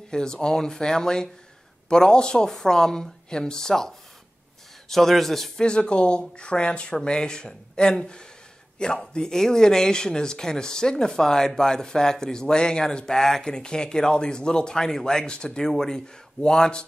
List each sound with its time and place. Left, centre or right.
0.1 s a man's voice: centre
5.6 s speech: centre